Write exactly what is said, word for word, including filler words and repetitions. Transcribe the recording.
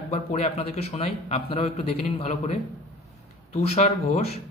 একবার পড়ে আপনাদেরকে শোনাই, আপনারাও একটু দেখে নিন ভালো করে। তুষার ঘোষ।